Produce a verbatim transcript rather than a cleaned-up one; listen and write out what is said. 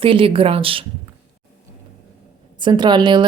Стилі гранж. Центральний.